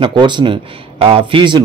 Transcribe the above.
కోర్సును ఫీజును.